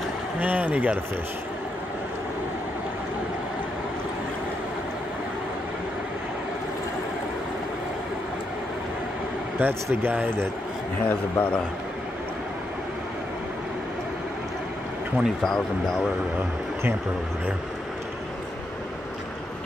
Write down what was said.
And he got a fish. That's the guy that has about a $20,000 camper over there.